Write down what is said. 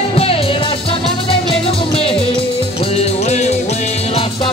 Uè, la stamane te viene con me. Uè, uè, uè, la.